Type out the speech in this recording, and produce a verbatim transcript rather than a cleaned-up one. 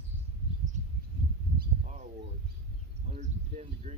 Star Wars, hundred and ten degrees.